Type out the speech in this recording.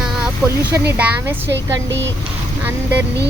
పొల్యూషన్ని damage చేయకండి అందరినీ.